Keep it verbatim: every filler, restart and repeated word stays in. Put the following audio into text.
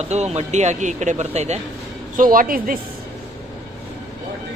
ಅದು ಮಡ್ಡಿಯಾಗಿ ಈ ಕಡೆ ಬರ್ತಾ ಇದೆ. So what is this?